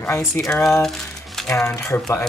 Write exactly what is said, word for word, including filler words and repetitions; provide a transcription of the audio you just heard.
Icy era, and her button.